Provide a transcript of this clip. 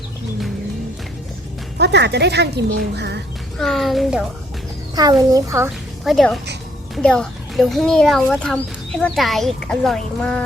อืม พ่อจ๋าจะได้ทานกี่โมงคะ ทานเดี๋ยว ทานวันนี้เพราะเดี๋ยวพรุ่งนี้เรามาทำให้พ่อจ๋าอีกอร่อยมาก